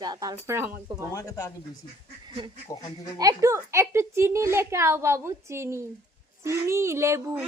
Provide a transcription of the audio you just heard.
তারপরে আমাকে তোমাকে তো আগে বেশি কখন থেকে একটু একটু চিনি লেকে আও বাবু, চিনি চিনি লেবু।